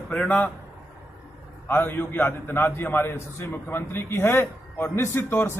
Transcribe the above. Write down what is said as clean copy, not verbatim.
प्रेरणा योगी आदित्यनाथ जी हमारे यशस्वी मुख्यमंत्री की है और निश्चित तौर से।